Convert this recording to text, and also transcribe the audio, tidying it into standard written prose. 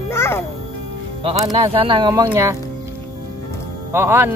Oh, nah sana ngomongnya. Oh.